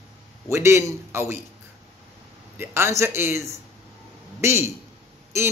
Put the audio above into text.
Within a week. The answer is B.